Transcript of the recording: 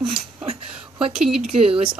What can you do is